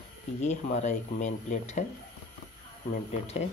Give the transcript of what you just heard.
ये हमारा एक मेन प्लेट है।